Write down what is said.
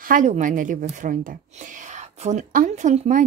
Hallo meine lieben Freunde! Von Anfang meiner